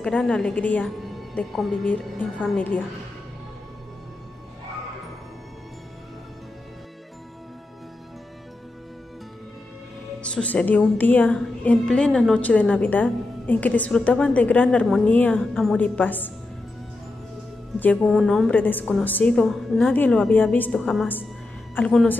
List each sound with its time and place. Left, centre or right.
0.0 s a woman's voice: centre
10.2 s a woman's voice: centre
17.7 s a woman's voice: centre